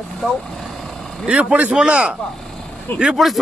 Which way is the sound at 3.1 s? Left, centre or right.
Centre.